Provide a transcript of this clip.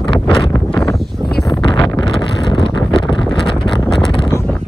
Yes.